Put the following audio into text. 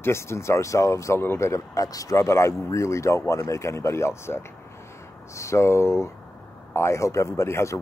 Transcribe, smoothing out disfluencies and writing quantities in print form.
distance ourselves a little bit of extra, but I really don't want to make anybody else sick. So I hope everybody has a